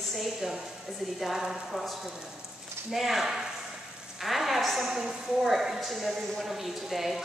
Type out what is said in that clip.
Saved them is that he died on the cross for them. Now, I have something for each and every one of you today.